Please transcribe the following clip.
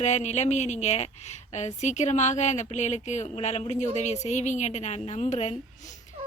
நிலைமையை நீங்கள் சீக்கிரமாக அந்த பிள்ளைகளுக்கு உங்களால் முடிஞ்ச உதவியை செய்வீங்கன்ட்டு நான் நம்புகிறேன்.